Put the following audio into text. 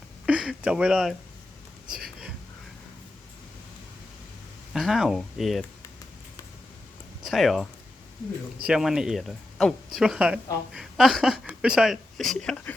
จำไม่ได้ อ้าว เอ็ดใช่เหรอ ไม่รู้ เชื่อมั่นในเอ็ดเหรอเอ้าช่วย เอ้า ไม่ใช่เชี่ย